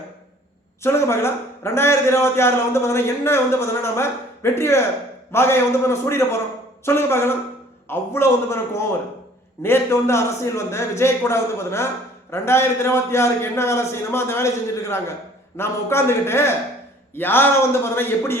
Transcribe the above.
சொல்லுங்க பார்க்கலாம். 2026 வந்து பார்த்தீங்கன்னா என்ன வந்து பார்த்தீங்கன்னா நம்ம வெற்றி வாகையை வந்து பார்த்தீங்கன்னா சூடிட போறோம்? சொல்லுங்க பார்க்கலாம். அவ்வளோ வந்து பார்த்தீங்கன்னா கோவம் வருது. நேற்று வந்து அரசியல் வந்த விஜய் கூட வந்து பார்த்தீங்கன்னா 2026க்கு என்ன வேலை செய்யணுமோ அந்த வேலையை செஞ்சுட்டு இருக்கிறாங்க. நாம உட்காந்துக்கிட்டு யாரை வந்து பார்த்தீங்கன்னா எப்படி